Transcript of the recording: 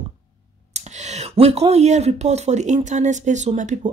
We can't hear report for the internet space, so my people.